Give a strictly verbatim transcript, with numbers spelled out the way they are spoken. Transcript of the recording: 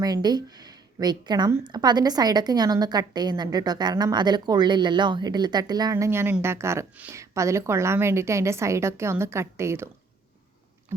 വേണ്ടി വെക്കണം. അപ്പോൾ അതിന്റെ സൈഡൊക്കെ ഞാനൊന്ന് കട്ട് ചെയ്യുന്നുണ്ട് കേട്ടോ, കാരണം അതിൽ കൊള്ളില്ലല്ലോ. ഇഡ്ഡലി തട്ടിലാണ് ഞാൻ ഉണ്ടാക്കാറ്. അപ്പോൾ അതിൽ കൊള്ളാൻ വേണ്ടിയിട്ട് അതിന്റെ സൈഡൊക്കെ ഒന്ന് കട്ട് ചെയ്തു.